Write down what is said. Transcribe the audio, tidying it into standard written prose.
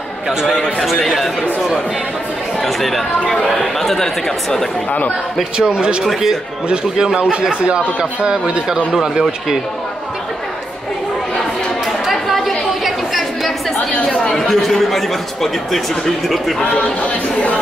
Každý den. Každý den. Máte tady ty kapsle takový. Ano. Nikčo, můžeš kluky jenom naučit, jak se dělá to kafe? Oni teďka tam jdou na 2 hočky. Tak Vláďo, pojď, já ti ukážu, jak se s tím dělá. Já už nevím ani vařit špagety, jak se to udělal, ty vole.